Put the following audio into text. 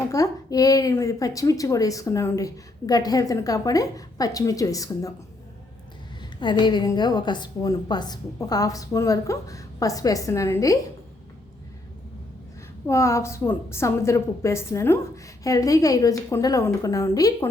ఒక 7-8 పచ్చిమిర్చి కూడా వేసుకున్నామండి. గట్ హెల్త్ని కాపాడే పచ్చిమిర్చి వేసుకుందాం. అదేవిధంగా ఒక స్పూన్ పసుపు, ఒక హాఫ్ స్పూన్ వరకు పసుపు వేస్తున్నానండి. ఓ హాఫ్ స్పూన్ సముద్రపు ఉప్పు వేస్తున్నాను. హెల్తీగా ఈరోజు కుండలో వండుకున్నామండి.